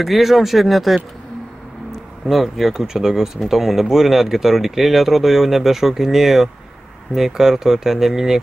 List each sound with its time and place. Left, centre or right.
0.0 s speech: centre
2.2 s speech: centre